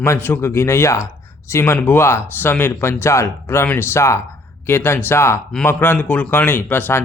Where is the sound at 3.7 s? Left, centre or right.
Left.